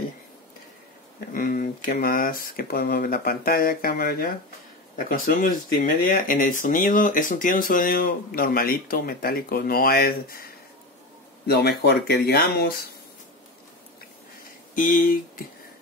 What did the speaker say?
¿Qué más? ¿Qué podemos ver? La pantalla, cámara ya. La consola multimedia en el sonido tiene un sonido normalito, metálico, no es lo mejor que digamos. Y